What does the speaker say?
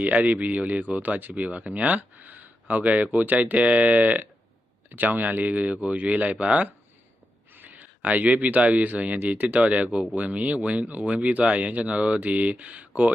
အဲ့ဒီဗီဒီယိုလေးကိုသွားကြည့်ပေးပါခင်ဗျာ။ဟုတ်ကဲ့ကိုကြိုက်တဲ့အကြောင်းအရာလေးကိုရွေးလိုက်ပါ။ရွေးပြီးသွားပြီဆိုရင်ဒီ TikTok ထဲကိုဝင်ပြီးသွားရင်ကျွန်တော်တို့ဒီကို